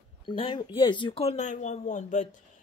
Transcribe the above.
Nine, yes, you call 911, but.